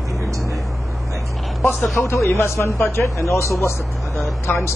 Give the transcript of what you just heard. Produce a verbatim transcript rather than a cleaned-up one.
Here today. Thank you. What's the total investment budget and also what's the, the time?